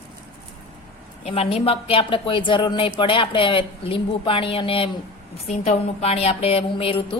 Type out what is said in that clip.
એમાં નિમક કે આપણે કોઈ જરૂર નહીં પડે. આપણે લીંબુ પાણી અને સિંધવનું પાણી આપણે ઉમેર્યું હતું.